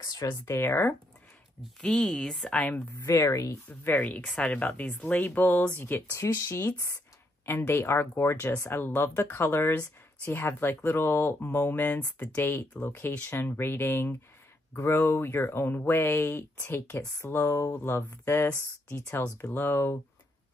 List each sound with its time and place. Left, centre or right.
0.0 s speech: left
0.5 s speech: left
1.8 s speech: centre
3.1 s a woman's voice: left
3.6 s a woman's voice: left